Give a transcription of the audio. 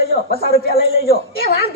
લેજો, 50 રૂપિયા લઈ લેજો. એ વાંધો.